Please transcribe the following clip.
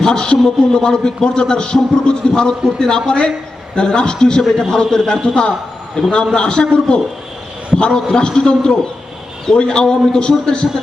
ভারসাম্যপূর্ণ মানবিক মর্যাদার সম্পর্ক যদি ভারত করতে না পারে, তাহলে রাষ্ট্র হিসেবে এটা ভারতের ব্যর্থতা। এবং আমরা আশা করব ভারত রাষ্ট্রযন্ত্র ওই আওয়ামী দোসরদের সাথে।